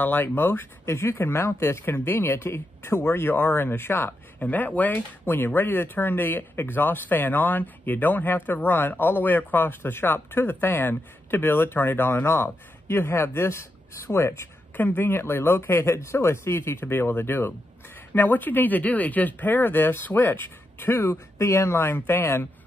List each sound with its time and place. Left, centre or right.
0.0 s speech: left
4.4 s speech: left
14.8 s speech: left
18.1 s speech: left
21.7 s speech: left